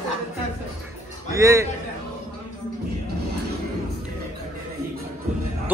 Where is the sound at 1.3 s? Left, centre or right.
Centre.